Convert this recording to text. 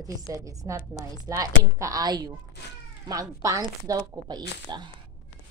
He said it's not nice. Lain kaayo. Magpants daw ko paita.